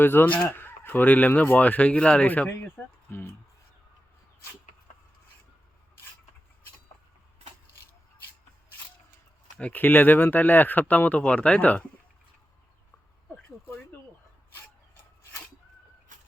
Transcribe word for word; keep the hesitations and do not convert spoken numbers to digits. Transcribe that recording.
প্রয়োজন। হ্যাঁ। শরীর এমনি বয়স হয়ে গেলে আর এইসব। বয়স হয়ে গেছে। হুম। খিলে দেবেন তাহলে এক সপ্তাহ মতো পর, তাই তো? একটু করে দেবো।